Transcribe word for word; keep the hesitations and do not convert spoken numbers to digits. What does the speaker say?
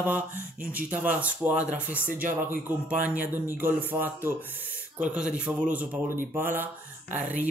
Incitava la squadra, festeggiava coi compagni ad ogni gol fatto, qualcosa di favoloso Paulo Dybala. Arriva.